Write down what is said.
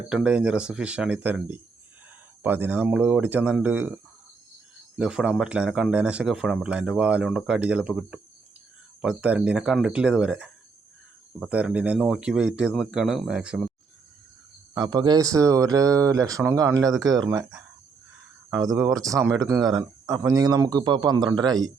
ഏറ്റവും ഡേഞ്ചറസ് ഫിഷാണ് ഈ തെരണ്ടി. അപ്പോൾ അതിനെ നമ്മൾ ഓടിച്ചെന്നിട്ട് ഗഫിടാൻ പറ്റില്ല. അതിനെ കണ്ടതിന് ശേഷം ഗഫിടാൻ പറ്റില്ല. അതിന്റെ വാലുകൊണ്ടൊക്കെ അടി ചിലപ്പോൾ കിട്ടും. അപ്പോൾ തെരണ്ടീനെ കണ്ടിട്ടില്ല ഇതുവരെ. അപ്പോൾ തെരണ്ടീനെ നോക്കി വെയിറ്റ് ചെയ്ത് നിൽക്കുകയാണ് മാക്സിമം. അപ്പോൾ ഗൈസ്, ഒരു ലക്ഷണം കാണില്ല അത് കയറണേ. അതൊക്കെ കുറച്ച് സമയം എടുക്കും കയറാൻ. അപ്പം ഇനി നമുക്കിപ്പോൾ 12:30 ആയി.